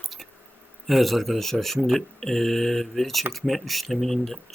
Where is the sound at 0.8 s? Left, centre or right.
Centre.